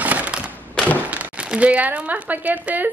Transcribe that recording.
Llegaron más paquetes.